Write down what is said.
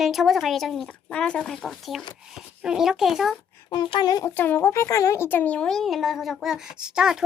접어서 갈 예정입니다. 말아서 갈 것 같아요. 이렇게 해서 원가는 5.5고 팔가는 2.25인 랜박을 가져왔고요. 진짜.